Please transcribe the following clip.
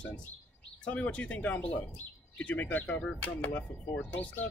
Sense. Tell me what you think down below. Could you make that cover from the left foot forward Polska?